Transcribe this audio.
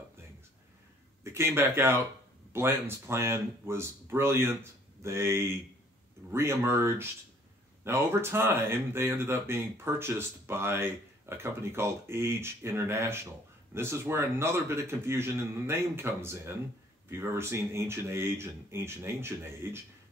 Things. They came back out. Blanton's plan was brilliant. They reemerged. Now, over time, they ended up being purchased by a company called Age International. And this is where another bit of confusion in the name comes in. If you've ever seen Ancient Age and Ancient Ancient Age,